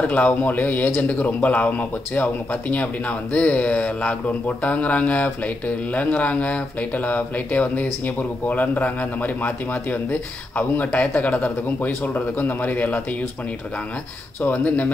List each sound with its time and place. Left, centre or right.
0.1 s speech: left
3.3 s speech: left
14.4 s speech: left